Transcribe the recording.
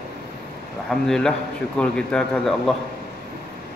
Alhamdulillah, syukur kita kepada Allah.